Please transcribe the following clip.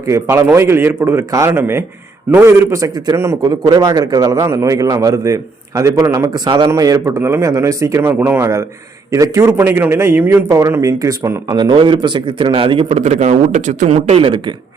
பல நோய்கள் ஏற்படுவதற்கு காரணமே நோய் எதிர்ப்பு சக்தி திறன் நமக்கு வந்து குறைவாக இருக்கிறதால தான் அந்த நோய்கள்லாம் வருது. அதே போல் நமக்கு சாதாரணமாக ஏற்பட்டிருந்தாலுமே அந்த நோய் சீக்கிரமாக குணமாகாது. இதை க்யூர் பண்ணிக்கணும் அப்படின்னா இம்யூன் பவரை நம்ம இன்க்ரீஸ் பண்ணணும். அந்த நோய் எதிர்ப்பு சக்தி திறனை அதிகப்படுத்துறதுக்கான ஊட்டச்சத்து முட்டையில் இருக்குது.